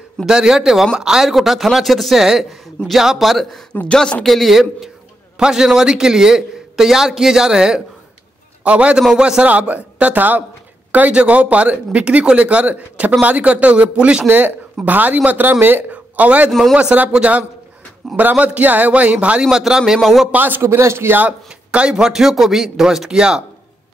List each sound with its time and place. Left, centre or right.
0.3 s a man's voice: centre
3.8 s a man's voice: centre
14.2 s speech: right
16.4 s speech: centre
16.7 s a man's voice: right
19.5 s a man's voice: centre
20.2 s speech: right
20.6 s speech: right
21.5 s a man's voice: centre